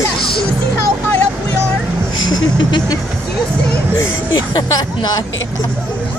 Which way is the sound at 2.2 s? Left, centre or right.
Left.